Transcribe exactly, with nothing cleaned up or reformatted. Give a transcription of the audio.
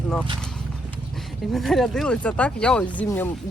І ми нарядилися так, я ось в зимньому.